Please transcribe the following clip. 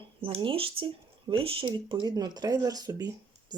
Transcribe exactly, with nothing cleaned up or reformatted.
На ніжці вище, відповідно, трейлер собі.